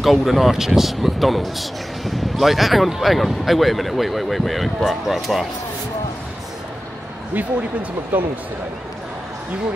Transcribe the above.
Golden Arches, McDonald's. Like, hang on, hang on. Hey, wait a minute, wait, wait, wait, wait, wait, bruh, bruh, bruh. We've already been to McDonald's today. You've already